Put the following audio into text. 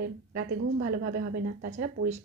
রাতে ঘুম ভালোভাবে হবে না। তাছাড়া পরিষ্কার।